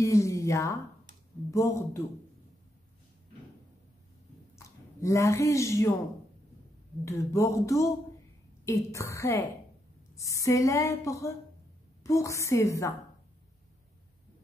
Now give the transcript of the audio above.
Il y a Bordeaux. La région de Bordeaux est très célèbre pour ses vins.